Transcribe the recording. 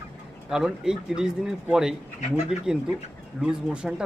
কারণ এই 30 দিনের পরেই মুরগির কিন্তু লুজ মোশনটা।